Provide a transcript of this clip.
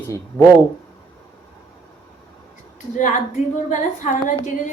বউ। রাত দিবর বেলা সারা রাত জেগে।